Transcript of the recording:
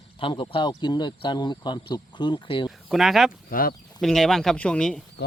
ทำกับข้าวกินด้วยกันมีความสุขครื้นเครง คุณอาครับ ครับ เป็นไงบ้างครับช่วงนี้?